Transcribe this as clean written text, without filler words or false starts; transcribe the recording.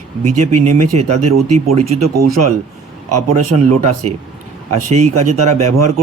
BJP নেমেছে তাদের অতি পরিচিত কৌশল অপারেশন লোটাসে। আর সেই কাজে তারা ব্যবহার।